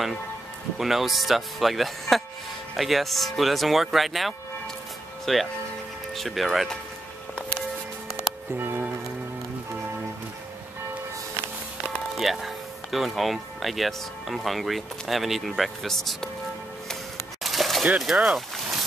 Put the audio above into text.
Who knows stuff like that, I guess, who doesn't work right now. So yeah, should be alright. Yeah, going home, I guess. I'm hungry. I haven't eaten breakfast. Good girl.